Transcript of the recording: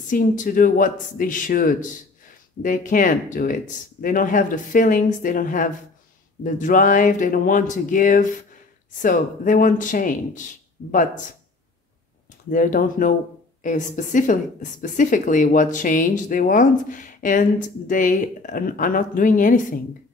seem to do what they should. They can't do it. They don't have the feelings, they don't have the drive, they don't want to give. So they want change, but they don't know specifically what change they want, and they are not doing anything.